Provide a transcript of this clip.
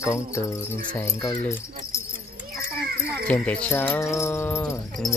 Koob tus me ntxhais Nkauj Lwj. Ces ntev tshaj, tus me nyuam.